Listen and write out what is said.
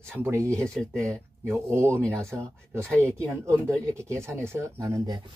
3분의 2 했을 때 요 5음이 나서 요 사이에 끼는 음들 이렇게 계산해서 나는데.